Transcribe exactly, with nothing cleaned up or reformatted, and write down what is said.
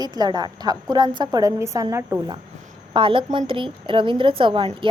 लढा, ठाकूरांचा फडणवीसांना टोला. पालकमंत्री रवींद्र चव्हाण.